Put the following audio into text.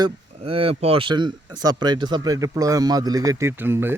Portion separate separate മതിൽ കെട്ടിയിട്ടുണ്ട്.